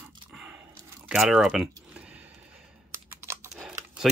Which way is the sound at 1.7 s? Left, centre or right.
Centre.